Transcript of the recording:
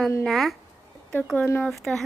Ne? To kono.